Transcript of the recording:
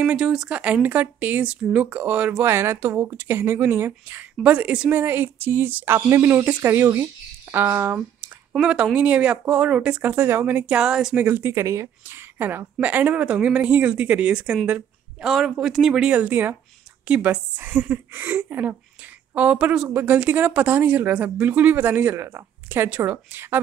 में जो इसका एंड का टेस्ट, लुक और वो आया ना, तो वो कुछ कहने को नहीं है। बस इसमें ना एक चीज़ आपने भी नोटिस करी होगी, वो मैं बताऊंगी नहीं अभी आपको, और नोटिस करते जाओ मैंने क्या इसमें गलती करी है, है ना। मैं एंड में बताऊंगी मैंने ही गलती करी है इसके अंदर, और वो इतनी बड़ी गलती है ना कि बस है ना। और पर उस गलती का ना पता नहीं चल रहा था, बिल्कुल भी पता नहीं चल रहा था। खैर छोड़ो। अब।